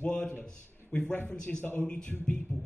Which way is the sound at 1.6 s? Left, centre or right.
Left.